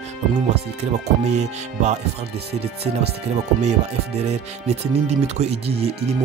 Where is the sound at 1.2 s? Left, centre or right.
Right.